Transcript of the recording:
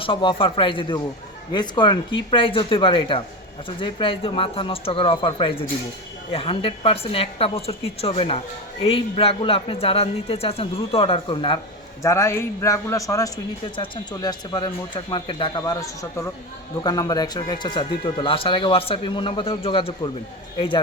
সব অফার প্রাইজে দেবো। গেস করেন কি প্রাইস হতে পারে এটা? আসলে যে প্রাইস দেবো মাথা নষ্ট করে অফার প্রাইজে দিব। এই 100% একটা বছর কিচ্ছু হবে না। এই ব্রাগুলো আপনি যারা নিতে চাচ্ছেন দ্রুত অর্ডার করুন। আর যারা এই ব্রাগুলো সরাসরি নিতে চাচ্ছেন চলে আসতে পারেন মৌচাক মার্কেট, ঢাকা 1217, দোকান নাম্বার 100 104, দ্বিতীয় তলা। আসার আগে WhatsApp imo number যোগাযোগ করবেন। এই।